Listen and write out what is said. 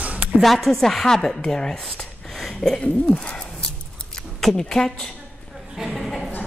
That is a habit, dearest. Can you catch?